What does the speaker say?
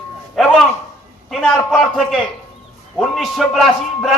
এবং কেনার পর থেকে 1982।